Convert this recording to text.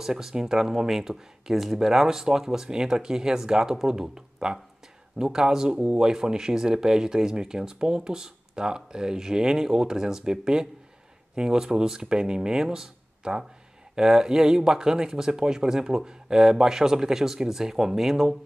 Você conseguir entrar no momento que eles liberaram o estoque, você entra aqui e resgata o produto, tá? No caso, o iPhone X ele pede 3.500 pontos, tá? GN ou 300 BP. Tem outros produtos que pedem menos, tá? E aí o bacana é que você pode, por exemplo, baixar os aplicativos que eles recomendam.